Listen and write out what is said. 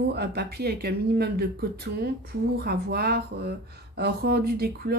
Un papier avec un minimum de coton pour avoir un rendu des couleurs.